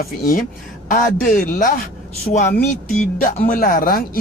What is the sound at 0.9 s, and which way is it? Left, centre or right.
Speech, left.